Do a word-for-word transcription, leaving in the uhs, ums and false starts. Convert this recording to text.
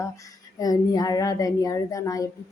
நீ அழாத, நீ அழுதா நான் எப்படி.